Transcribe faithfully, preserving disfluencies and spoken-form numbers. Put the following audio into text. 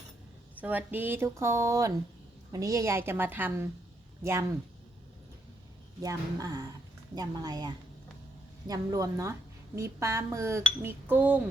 สวัสดีทุกคน วันนี้ยายๆจะมาทำ ยำ ยำอ่า ยำอะไรอ่ะ ยำรวมเนาะ มีปลาหมึก มีกุ้ง